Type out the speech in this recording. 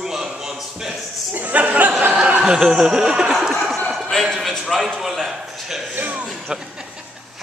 On one's fists. Depends if it's right or left.